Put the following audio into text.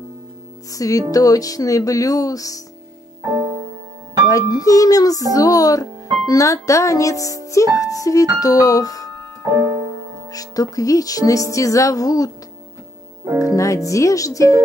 Цветочный блюз. Поднимем взор на танец тех цветов, что к вечности зовут, к надежде.